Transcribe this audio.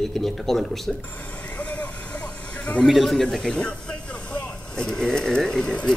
একে নিয়ে একটা কমেন্ট করছে, তারপর মিডল ফিঙ্গার দেখাইলো, এই যে।